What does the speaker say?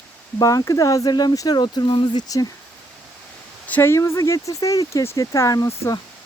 Bankı da hazırlamışlar oturmamız için. Çayımızı getirseydik keşke, termosu.